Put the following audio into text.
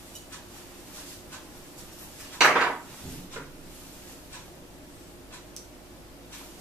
(no speech)